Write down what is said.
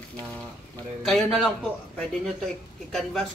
Na maririnig. Kayo na lang po, pwede nyo to i-canvas.